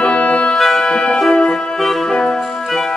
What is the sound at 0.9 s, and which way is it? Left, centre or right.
Music, centre.